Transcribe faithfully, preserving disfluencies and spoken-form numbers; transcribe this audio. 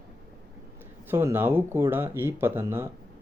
So ನಾವು ಕೂಡ ಈ ಪದನ.